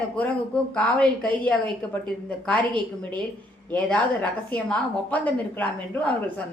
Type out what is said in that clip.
குரங்குக்கும் காவலில் கைதியாக வைக்கப்பட்டிருந்த காரிகைக்கும் இடையில் ஏதாவது ரகசியமாக ஒப்பந்தம் இருக்கலாம் என்றும் அவர்கள் சொன்னார்.